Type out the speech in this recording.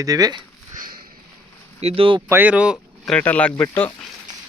ಇದ್ದೀವಿ. ಇದು ಪೈರು ಕ್ರೇಟಲ್ಲಿ ಹಾಕ್ಬಿಟ್ಟು.